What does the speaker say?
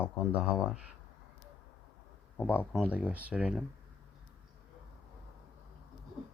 Balkon daha var. O balkonu da gösterelim.